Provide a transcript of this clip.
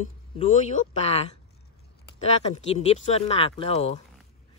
ดูอยู่ปลา แต่ว่าคันกินดิบส่วนมากแล้ว